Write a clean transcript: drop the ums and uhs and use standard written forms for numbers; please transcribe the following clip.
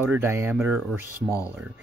Outer diameter or smaller.